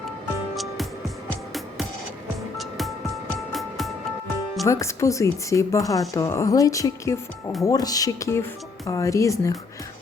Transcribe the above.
В експозиції багато глечиків, горщиків, різних.